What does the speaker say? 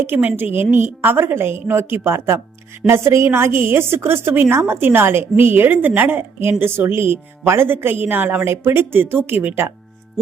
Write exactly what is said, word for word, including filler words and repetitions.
என்று எண்ணி அவர்களை நோக்கி பார்த்தான். நசரேயனாகிய இயேசு கிறிஸ்துவின் நாமத்தினாலே நீ எழுந்து நட என்று சொல்லி வலது கையினால் அவனை பிடித்து தூக்கிவிட்டார்.